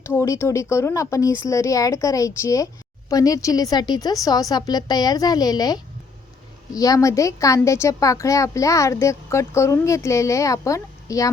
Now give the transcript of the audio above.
थोडी थोडी करून आपण ही स्लरी ॲड करायची आहे. पनीर चिलीसाठीचं सॉस आपलं तयार झालेलं आहे. यामध्ये कांद्याच्या पाकळ्या आपल्या अर्धे कट करून घेतलेले आहे आपण. या.